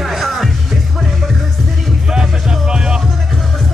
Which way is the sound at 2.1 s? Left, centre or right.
Right.